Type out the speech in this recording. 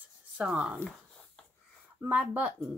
song. My button.